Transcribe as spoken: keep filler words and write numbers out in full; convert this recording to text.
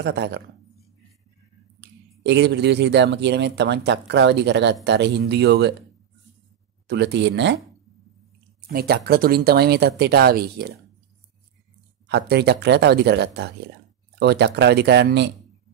කතා කරනවා. ඒකෙදි පෘථිවි සිරිදාම කියන මේ තමන් චක්‍ර අවදි කරගත්ත අර හින්දු යෝග තුල තියෙන මේ චක්‍ර තුලින් තමයි මේ තත්ත්වයට ආවේ කියලා. හත්වෙනි චක්‍රයත් අවදි කරගත්තා කියලා. ඔය චක්‍ර අවදි කරන්නේ.